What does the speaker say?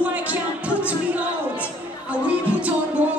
Boy can't put we out, and we put out boy.